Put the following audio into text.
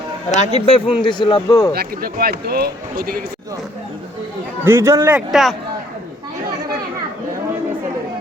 রাকিব ভাই ফোন দিছিল আব্বু। রাকিবটা কয় তো ওইদিকে। দুইজন একটা।